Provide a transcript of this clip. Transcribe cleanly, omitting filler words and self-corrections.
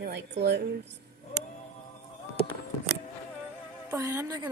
It like glows. But I'm not gonna.